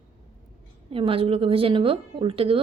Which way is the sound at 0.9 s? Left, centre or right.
Right.